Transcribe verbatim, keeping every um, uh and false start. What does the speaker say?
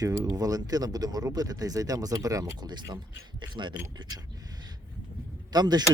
У Валентина будемо робити, та й зайдемо, заберемо колись там, як знайдемо ключа. Там, де щось.